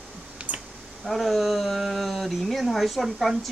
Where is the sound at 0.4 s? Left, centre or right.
Right.